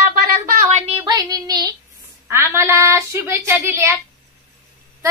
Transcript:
बऱ्याच भावांनी बहिणींनी आम्हाला शुभेच्छा दिल्यात.